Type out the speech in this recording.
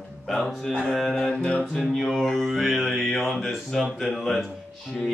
Bouncing and announcing you're really onto something. Let's shake.